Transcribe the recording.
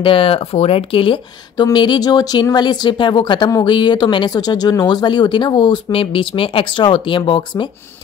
Forehead के लिए। तो मेरी जो चिन वाली स्ट्रिप है वो ख़त्म हो गई है, तो मैंने सोचा जो नोज़ वाली होती है ना वो उसमें बीच में एक्स्ट्रा होती है बॉक्स में।